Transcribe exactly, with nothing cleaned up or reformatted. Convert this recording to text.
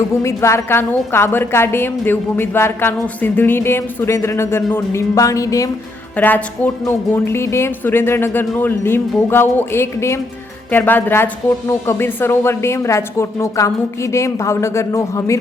Devbhumi દ્વારકાનો કાબરકા dam, Devbhumi દ્વારકાનો સિંધણી dam, સુરેન્દ્રનગરનો નિંબાણી dam, રાજકોટનો Gondli dam, સુરેન્દ્રનગરનો લીમ ભોગાવો એક dam, ત્યારબાદ રાજકોટનો કબીર સરોવર dam, રાજકોટનો કામુકી dam, ભાવનગરનો Hamir.